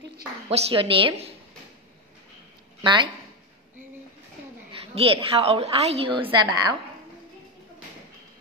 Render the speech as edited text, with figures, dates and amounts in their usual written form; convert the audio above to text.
What's your name? Mai? Good. How old are you, Gia Bảo?